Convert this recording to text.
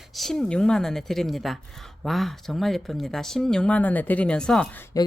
16만원에 드립니다. 와, 정말 예쁩니다. 16만원에 드리면서 여기.